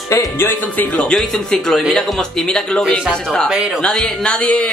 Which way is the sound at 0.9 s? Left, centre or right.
Centre.